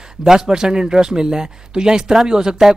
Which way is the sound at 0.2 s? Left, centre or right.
Centre.